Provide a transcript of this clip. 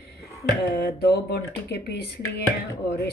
दो बोंटी के पीस लिए हैं और।